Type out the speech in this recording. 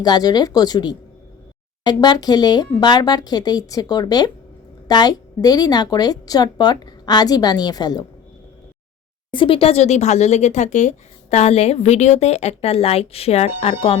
গাজরের কচুরি। একবার খেলে বারবার খেতে ইচ্ছে করবে, তাই দেরি না করে চটপট আজই বানিয়ে ফেলো। রেসিপিটা যদি ভালো লেগে থাকে তাহলে ভিডিওতে একটা লাইক, শেয়ার আর কমেন্ট।